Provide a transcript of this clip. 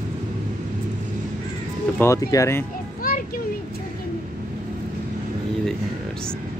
तो बहुत ही प्यारे हैं। ये देखें व्यूअर्स।